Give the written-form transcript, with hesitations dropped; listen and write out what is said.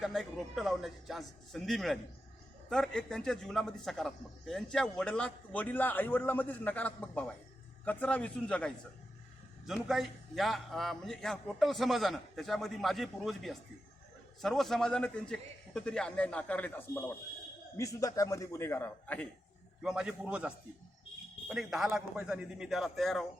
त्यांना एक रोपटं लावण्याची चान्स, संधी मिळाली तर एक त्यांच्या जीवनामध्ये सकारात्मक, त्यांच्या आईवडिलामध्येच नकारात्मक भाव आहे. कचरा वेचून जगायचं जणू काही या म्हणजे या टोटल समाजानं, त्याच्यामध्ये माझे पूर्वज बी असतील, सर्व समाजानं त्यांचे कुठंतरी अन्याय नाकारलेत असं मला वाटतं. मी सुद्धा त्यामध्ये गुन्हेगार आहे किंवा माझे पूर्वज असतील, पण एक 10 लाख रुपयाचा निधी मी द्यायला तयार आहो.